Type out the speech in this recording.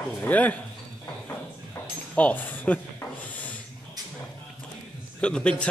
There we go. Off. Got the big